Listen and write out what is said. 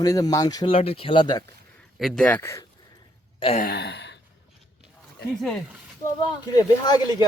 এই যে মাংসের লাঠির খেলা দেখ, এই দেখ। কিসে? বাবা। কিরে বেহা গেলি?